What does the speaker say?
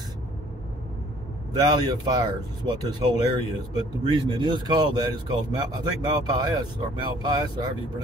Valley of Fires is what this whole area is. But the reason it is called that is called, I think Malpais or Malpais, however you pronounce